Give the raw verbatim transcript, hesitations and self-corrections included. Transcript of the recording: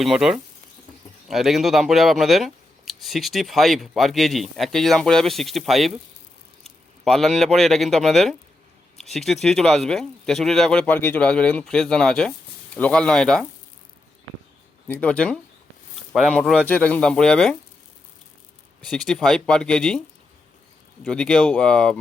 মটর। এটা কিন্তু দাম পড়ে যাবে আপনাদের sixty five per KG, এক কেজি দাম পড়ে যাবে সিক্সটি ফাইভ। পাল্লা নিলে পরে এটা কিন্তু আপনাদের সিক্সটি থ্রি চলে আসবে, তেষট্টি টাকা করে পার কেজি চলে আসবে। এটা কিন্তু ফ্রেশ দানা আছে, লোকাল নয় এটা, দেখতে পাচ্ছেন পায়রা মটর আছে। এটা কিন্তু দাম পড়ে যাবে sixty five per KG. যদি কেউ।